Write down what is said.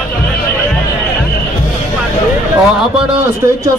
आपण स्टेजच्या.